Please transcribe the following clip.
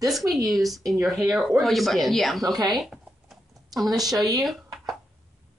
This can be used in your hair or your skin. Yeah. Okay. I'm going to show you.